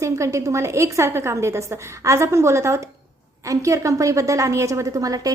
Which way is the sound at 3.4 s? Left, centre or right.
Right.